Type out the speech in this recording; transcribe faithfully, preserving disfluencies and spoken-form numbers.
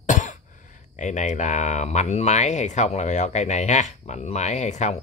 Cây này là mạnh máy hay không là do cây này ha, mạnh máy hay không.